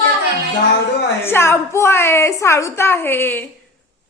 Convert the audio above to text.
झाडू आहे. शॅम्पू आहे, साळूत आहे.